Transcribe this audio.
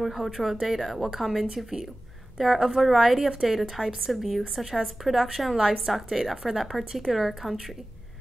Agricultural data will come into view. There are a variety of data types to view, such as production and livestock data for that particular country.